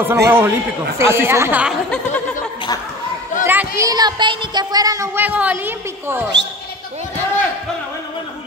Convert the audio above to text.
Son los Juegos Olímpicos. Sí. Así somos. Tranquilo, Peini, que fueran los Juegos Olímpicos.